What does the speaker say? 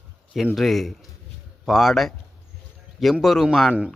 என்று பாட எம்பெருமான்.